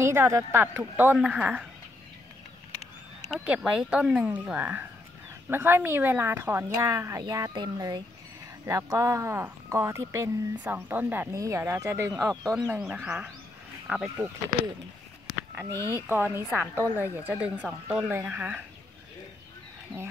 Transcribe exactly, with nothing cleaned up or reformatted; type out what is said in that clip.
นี้เราจะตัดทุกต้นนะคะ ก็เก็บไว้ต้นหนึ่งดีกว่า ไม่ค่อยมีเวลาถอนหญ้าค่ะหญ้าเต็มเลย แล้วก็กอที่เป็นสองต้นแบบนี้เดี๋ยวเราจะดึงออกต้นหนึ่งนะคะ เอาไปปลูกที่อื่น อันนี้กอนี้สามต้นเลยเดี๋ยวจะดึงสองต้นเลยนะคะ นี่